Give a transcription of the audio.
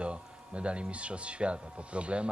Do medali Mistrzostw Świata. Po problemach.